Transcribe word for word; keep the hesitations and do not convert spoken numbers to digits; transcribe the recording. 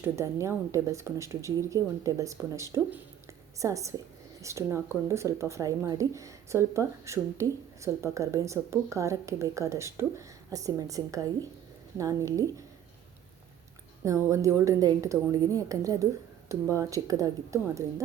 ಧನಿಯಾ, ಒಂದು ಟೇಬಲ್ ಸ್ಪೂನಷ್ಟು ಜೀರಿಗೆ, ಒಂದು ಟೇಬಲ್ ಸ್ಪೂನಷ್ಟು ಸಾಸಿವೆ. ಇಷ್ಟನ್ನು ಹಾಕ್ಕೊಂಡು ಸ್ವಲ್ಪ ಫ್ರೈ ಮಾಡಿ, ಸ್ವಲ್ಪ ಶುಂಠಿ, ಸ್ವಲ್ಪ ಕರ್ಬೇವಿನ ಸೊಪ್ಪು, ಖಾರಕ್ಕೆ ಬೇಕಾದಷ್ಟು ಹಸಿಮೆಣಸಿನ್ಕಾಯಿ. ನಾನಿಲ್ಲಿ ಒಂದು ಏಳರಿಂದ ಎಂಟು ತೊಗೊಂಡಿದ್ದೀನಿ, ಯಾಕಂದರೆ ಅದು ತುಂಬ ಚಿಕ್ಕದಾಗಿತ್ತು ಆದ್ದರಿಂದ.